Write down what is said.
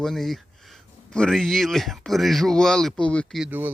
Вони їх переїли, пережували, повикидували.